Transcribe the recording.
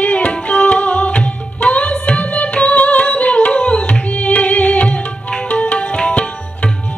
का।